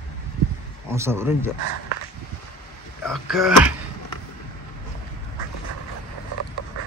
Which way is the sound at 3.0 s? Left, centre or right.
Centre.